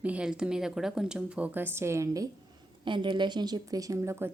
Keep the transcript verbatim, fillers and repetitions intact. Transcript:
మీ health మీద కూడా కొంచెం ఫోకస్ చేయండి. అండ్ రిలేషన్షిప్ విషయంలోకి.